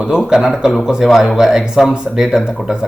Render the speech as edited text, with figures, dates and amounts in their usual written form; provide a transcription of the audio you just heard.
ಕರ್ನಾಟಕ ಲೋಕಸೇವಾ ಆಯೋಗ exams date ಅಂತ ಕೊಟ್ಟರೆ.